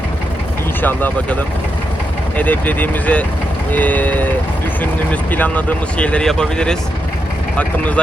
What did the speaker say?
İnşallah bakalım hedeflediğimizi, düşündüğümüz, planladığımız şeyleri yapabiliriz. Hakkımızda.